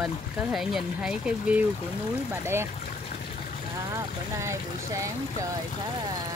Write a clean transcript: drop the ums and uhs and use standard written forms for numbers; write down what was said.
Mình có thể nhìn thấy cái view của núi Bà Đen. Đó, bữa nay buổi sáng trời khá là